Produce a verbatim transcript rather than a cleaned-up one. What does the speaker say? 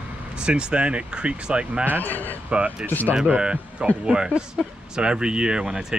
Since then it creaks like mad, but it's Just stand up. never got worse. So every year when I take